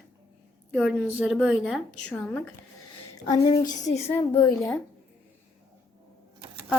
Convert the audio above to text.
Gördüğünüz üzere böyle şu anlık. Anneminkisi ise böyle.